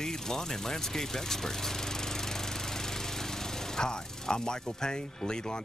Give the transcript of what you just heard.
Lawn and Landscape Experts. Hi, I'm Michael Payne, lead lawn